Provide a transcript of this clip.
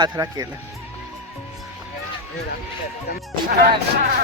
હાથ રાખીએ એટલે.